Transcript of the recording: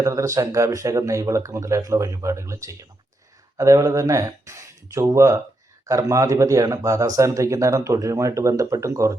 ക്ഷേത്രത്തിൽ ശംഖാഭിഷേകം, നെയ്വിളക്ക് മുതലായിട്ടുള്ള വഴിപാടുകൾ ചെയ്യണം. അതേപോലെ തന്നെ ചൊവ്വ കർമാധിപതിയാണ്. ബാധാസ്ഥാനത്തേക്ക് നേരം തൊഴിലുമായിട്ട് ബന്ധപ്പെട്ടും കുറച്ച്.